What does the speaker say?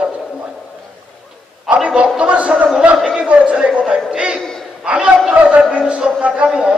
ঠিক নয়। আপনি বক্তব্যের সাথে মুনাফিকি করেছেন, এই কথাই ঠিক। আমি আব্দুর রাজ্জাক বিন ইউসুফ, তাকে আমি।